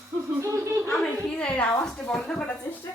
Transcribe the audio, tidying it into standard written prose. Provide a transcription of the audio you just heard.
আমি ফ্রিজের আওয়াজটা বন্ধ করার চেষ্টা।